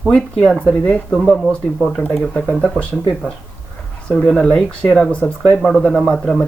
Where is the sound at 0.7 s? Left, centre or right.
Left.